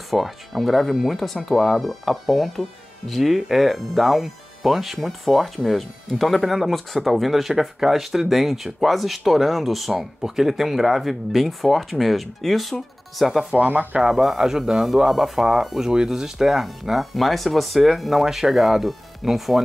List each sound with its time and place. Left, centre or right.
0.1 s speech: centre
13.6 s speech: right
14.0 s speech: centre